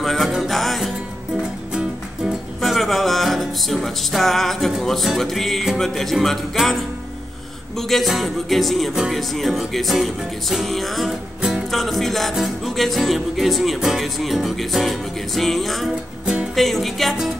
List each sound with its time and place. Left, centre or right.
0.0 s music: centre
1.7 s music: centre
2.6 s music: centre